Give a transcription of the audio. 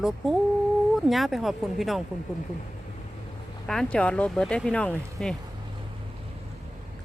รถพูนยาวไปหอดพุ่นพี่น้องพุ่นพุ่นพุ่น ร้านจอดรถเบิดได้พี่น้องนี่นี่